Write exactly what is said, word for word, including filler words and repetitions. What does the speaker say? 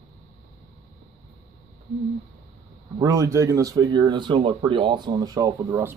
Really digging this figure, and it's gonna look pretty awesome on the shelf with the rest.